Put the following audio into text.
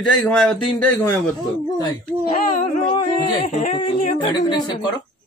ঘুমায়, তিনটাই ঘুমায় পড়তো। তাই এটা সেভ করো।